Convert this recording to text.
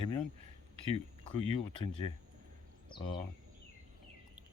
되면 그 이후부터 이제.